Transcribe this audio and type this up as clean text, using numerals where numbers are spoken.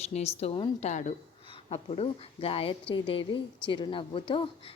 ప్రశ్నిస్తూ ఉంటాడు. అప్పుడు గాయత్రీదేవి చిరునవ్వుతో.